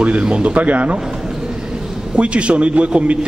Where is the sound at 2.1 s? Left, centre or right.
Right.